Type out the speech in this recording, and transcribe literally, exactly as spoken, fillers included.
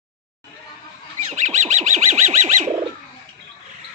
(no speech)